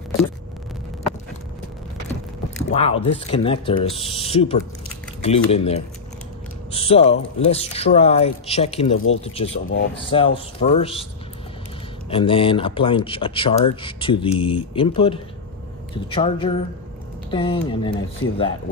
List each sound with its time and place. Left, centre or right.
2.7 s speech: centre
8.9 s speech: left
9.2 s speech: centre
12.1 s speech: centre